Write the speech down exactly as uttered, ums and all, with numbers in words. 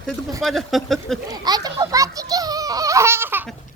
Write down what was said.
헤드폰 빠져. 아, 조금 빠지게.